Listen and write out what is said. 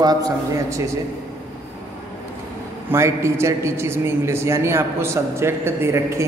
आप समझें अच्छे से। My teacher teaches me English, यानी आपको सब्जेक्ट दे रखे।